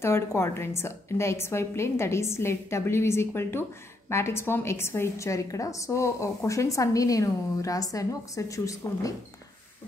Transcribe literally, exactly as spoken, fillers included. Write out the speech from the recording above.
Third quadrants in the X Y plane, that is, let W is equal to matrix form X Y ఇచ్చారు ఇక్కడ. So questions అన్నీ నేను రాశాను, ఒకసారి చూసుకోండి.